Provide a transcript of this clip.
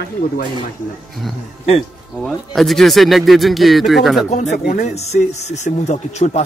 Machin kote w al jwenn machin nan? Konprann? A di ke se nèg Dedin ki touye Kanal. Men kòman n fè konnen se moun sa yo ki tiye l pa.